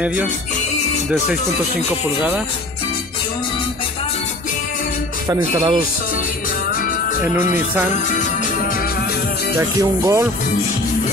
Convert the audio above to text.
Medios de 6.5 pulgadas. Están instalados en un Nissan. Y aquí un Golf.